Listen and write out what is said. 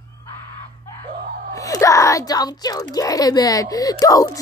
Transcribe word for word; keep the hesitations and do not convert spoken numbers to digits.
Ah, don't you get it, man? Don't.